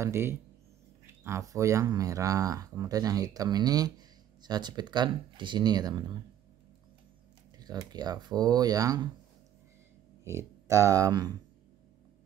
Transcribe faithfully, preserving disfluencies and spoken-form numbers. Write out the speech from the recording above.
Di A V O yang merah. Kemudian yang hitam ini saya jepitkan di sini ya teman-teman, di kaki A V O yang hitam.